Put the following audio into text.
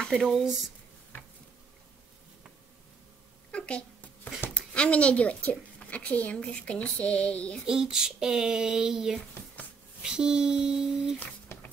Capitals. Okay. I'm going to do it too. Actually, I'm just going to say H A P.